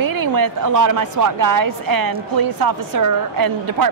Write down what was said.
Meeting with a lot of my SWAT guys and police officer and department.